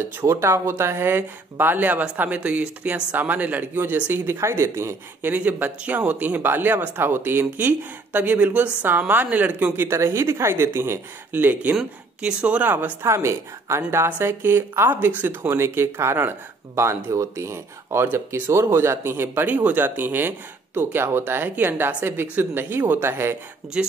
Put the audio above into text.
छोटा होता है। बाल्यावस्था में तो ये स्त्रियां सामान्य लड़कियों जैसे ही दिखाई देती हैं, यानी जब बच्चियां होती हैं, बाल्यावस्था होती है इनकी, तब ये बिल्कुल सामान्य लड़कियों की तरह ही दिखाई देती हैं। लेकिन किशोरावस्था में अंडाशय के अविकसित होने के कारण बांध्य होती हैं और जब किशोर हो जाती हैं, बड़ी हो जाती हैं, तो क्या होता है कि अंडाशय विकसित नहीं होता है, जिस